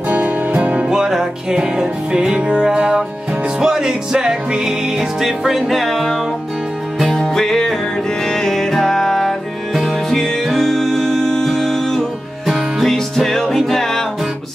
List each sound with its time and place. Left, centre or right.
0.1 s music: right
0.9 s music: centre
7.2 s music: centre